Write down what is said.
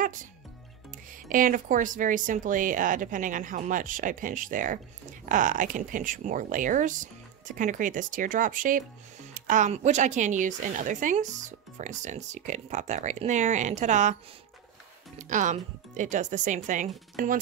And of course, very simply, depending on how much I pinch there, I can pinch more layers to kind of create this teardrop shape, which I can use in other things. For instance, you could pop that right in there and ta-da. It does the same thing. And once